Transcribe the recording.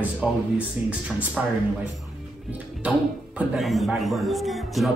As all of these things transpire in your life, don't put that on the back burner. Do not.